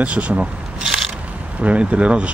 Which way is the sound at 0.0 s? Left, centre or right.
Right.